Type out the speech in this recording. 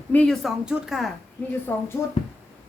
มีอยู่สองชุดค่ะ มีอยู่สองชุด